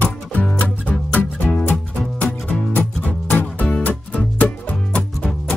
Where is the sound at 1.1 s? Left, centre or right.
Left.